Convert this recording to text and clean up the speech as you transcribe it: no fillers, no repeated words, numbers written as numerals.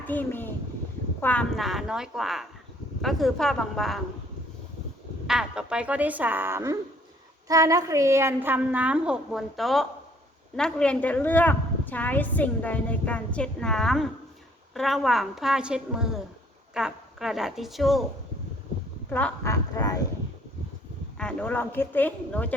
ที่มี ความหนาน้อยกว่า ก็คือผ้าบางๆ อ่ะ ต่อไปข้อที่ 3 ถ้านักเรียนทำน้ำหกบนโต๊ะ นักเรียนจะเลือกใช้สิ่งใดในการเช็ดน้ำ ระหว่างผ้าเช็ดมือกับกระดาษทิชชู่ เพราะอะไร อ่ะหนูลองคิดสิหนูจะ